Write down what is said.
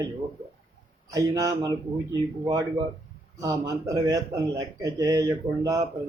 యువకుడు. అయినా మన కూచీపు వాడు ఆ మంత్రవేత్తను లెక్క చేయకుండా.